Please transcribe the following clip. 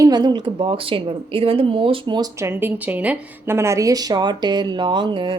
வந்து உங்களுக்கு box chain வரும். இது வந்து most trending chain. நம்ம நிறைய ஷார்ட்டு, லாங்கு.